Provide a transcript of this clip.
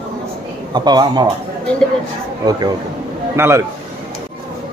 அப்பாவா அம்மாவா? ரெண்டு பேரும். ஓகே ஓகே, நல்லா இருக்கு.